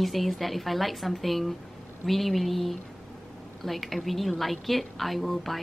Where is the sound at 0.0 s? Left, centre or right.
Centre.